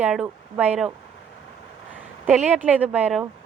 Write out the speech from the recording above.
అడిగాడు భైరవ్. తెలియట్లేదు భైరవ్.